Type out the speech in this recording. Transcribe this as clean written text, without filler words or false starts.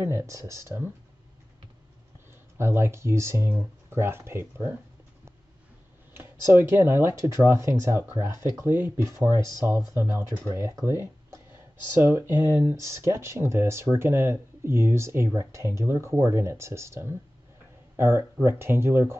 Coordinate system. I like using graph paper. So again, I like to draw things out graphically before I solve them algebraically. So in sketching this, we're going to use a rectangular coordinate system. Our rectangular